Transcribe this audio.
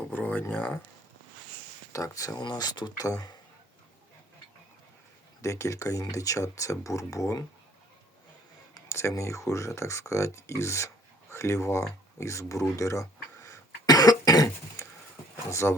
Доброго дня. Так, це у нас тут декілька індичат, це бурбон. Це ми їх уже, так сказати, із хліва, із брудера.